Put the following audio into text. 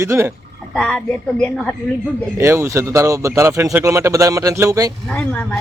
લીધું ને? આ બે તો બેનો હાથું લીધું બે. એવું છે, તો તારા ફ્રેન્ડ સર્કલ માટે બધા માટે નથી લેવું કઈ? નહીં મામા.